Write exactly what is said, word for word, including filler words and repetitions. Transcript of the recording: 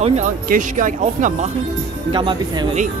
Gehsteig Aufnahmen machen und da mal ein bisschen reden.